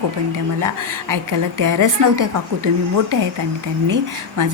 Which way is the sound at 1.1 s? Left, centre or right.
Right.